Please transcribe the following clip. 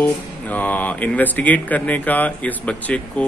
Investigate करने का, इस बच्चे को।